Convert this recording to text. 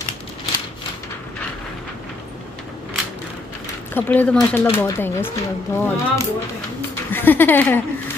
कपड़े तो माशाल्लाह बहुत आएंगे इसके बाद, बहुत। हाँ, बहुत।